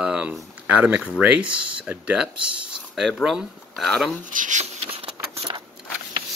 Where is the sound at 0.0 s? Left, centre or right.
Centre.